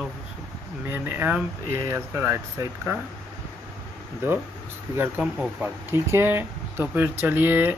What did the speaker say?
Main amp, ये है इसका राइट साइड का दो स्पीकर कम ऊपर, ठीक है। तो फिर चलिए।